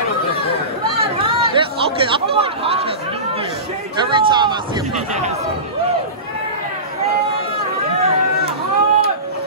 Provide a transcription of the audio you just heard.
Yeah, okay, I feel like Hodge has new gear every time I see a person.